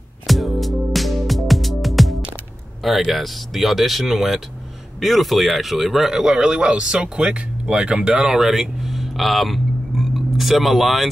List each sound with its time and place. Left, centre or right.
0.3 s music: centre
3.1 s speech: centre
8.4 s a sound: centre